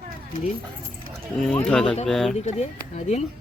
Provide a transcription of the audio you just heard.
দিন। ধরে থাকবে। দিকটা দিয়ে, হ্যাঁ, দিন।